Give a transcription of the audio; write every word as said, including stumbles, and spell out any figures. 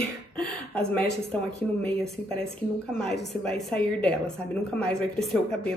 As mechas estão aqui no meio, assim, parece que nunca mais você vai sair dela, sabe? Nunca mais vai crescer o cabelo.